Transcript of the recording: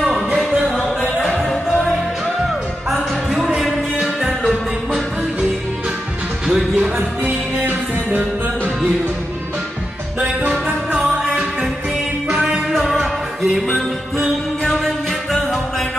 Với tơ hồng này nói theo tôi, anh thiếu em như đang lục tìm mất thứ gì. Người chiều anh đi em sẽ được rất nhiều. Đời không đắn đo em cần chi phải lo, vì mình thương nhau nên nhé tơ hồng này.